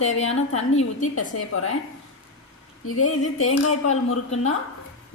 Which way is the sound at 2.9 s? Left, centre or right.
Left.